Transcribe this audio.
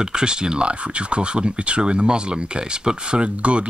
Christian life, which of course wouldn't be true in the Moslem case, but for a good